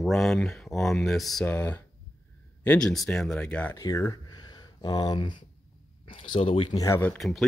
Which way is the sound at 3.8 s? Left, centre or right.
Left.